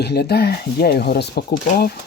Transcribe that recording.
Виглядає, я його розпакував.